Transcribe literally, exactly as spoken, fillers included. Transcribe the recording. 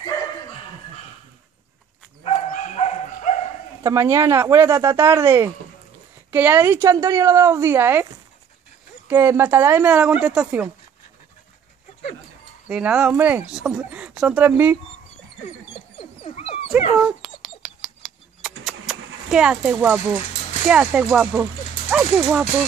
Hasta mañana. Bueno, hasta tarde. Que ya le he dicho a Antonio lo de los días, ¿eh? Que más tarde me da la contestación. De nada, hombre. Son, son tres mil. Chicos. ¿Qué hace, guapo? ¿Qué hace, guapo? ¡Ay, qué guapo!